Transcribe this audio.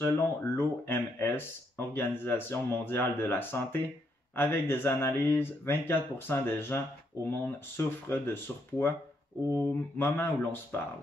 Selon l'OMS, Organisation mondiale de la santé, avec des analyses, 24% des gens au monde souffrent de surpoids au moment où l'on se parle.